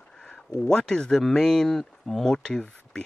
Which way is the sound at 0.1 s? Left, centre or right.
Centre.